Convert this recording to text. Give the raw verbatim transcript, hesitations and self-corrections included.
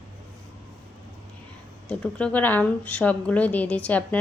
তো টুকরো করা আম সবগুলোই দিয়ে দিচ্ছি। আপনার।